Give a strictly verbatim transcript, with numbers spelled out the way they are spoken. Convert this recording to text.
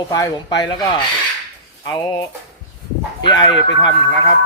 ไฟล์ผมไปแล้วก็ เอา เอ ไอ ไปทำนะครับ